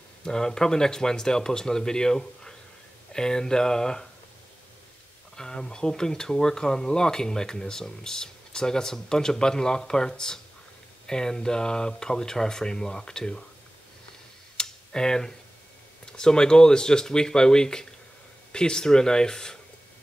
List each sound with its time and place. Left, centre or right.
0.2 s speech: centre
5.3 s speech: centre
14.6 s a sound: centre
16.1 s speech: centre